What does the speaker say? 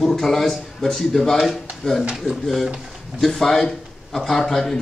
Brutalized, but she defied apartheid.